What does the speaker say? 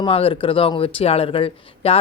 இருக்கிறதோ அவங்க வெற்றியாளர்கள். யார்.